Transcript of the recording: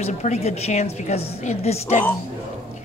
There's a pretty good chance because this deck.